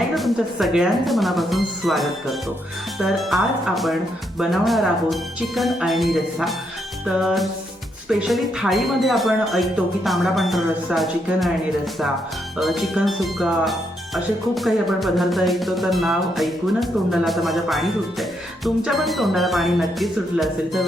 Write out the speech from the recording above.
एकदा तुमच्या सगळ्यांचं मनापासून स्वागत करतो. तर आज आपण बनवणार आहोत चिकन अळणी रस्सा. तर स्पेशली थाळीमध्ये आपण ऐकतो की तांबडा पांढरा रस्सा, चिकन अळणी रस्सा, चिकन सुका, असे खूप काही आपण पदार्थ ऐकतो. तर नाव ऐकूनच तोंडाला आता माझ्या पाणी सुटतंय. तुमच्या पण तोंडाला पाणी नक्कीच सुटलं असेल. तर.